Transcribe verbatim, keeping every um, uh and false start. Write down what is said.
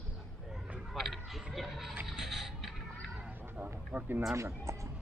ก็กินน้ำกัน